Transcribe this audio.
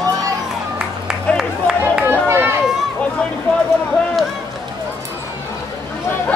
85 on the pass. 185 on the pass.